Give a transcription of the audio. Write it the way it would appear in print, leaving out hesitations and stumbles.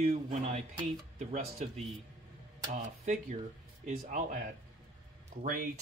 When I paint the rest of the figure is I'll add gray.